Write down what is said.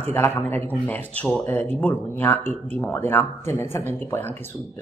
Dalla Camera di Commercio di Bologna e di Modena, tendenzialmente poi anche su